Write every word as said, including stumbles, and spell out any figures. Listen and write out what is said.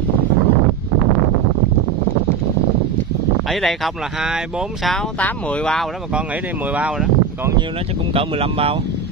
Ở đây không là hai, bốn, sáu, tám, mười bao rồi đó bà con, nghĩ đi mười bao rồi đó. Còn nhiêu nó chắc cũng cỡ mười lăm bao.